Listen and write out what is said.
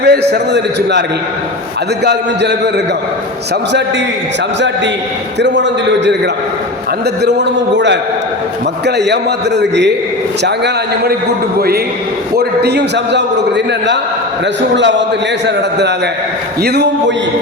சிறந்தது என்று சொன்னார்கள். அதுக்காக இன்னும் சில பேர் இருக்கான், சம்சா டீ திருமணம் சொல்லி வச்சிருக்கிறான். அந்த திருமணமும் கூட மக்களை ஏமாத்துறதுக்கு சாயங்காலம் 5 மணிக்கு கூட்டு போய் ஒரு டீயும் சம்சாவும் கொடுக்குறது. என்னன்னா ரசூலுல்லாஹ் வந்து லேசா நடத்துனாங்க, இதுவும் பொய்.